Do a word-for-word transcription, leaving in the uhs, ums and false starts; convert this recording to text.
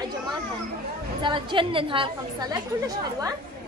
جمالها ترى تجنن هاي القمصله، كلش حلوة.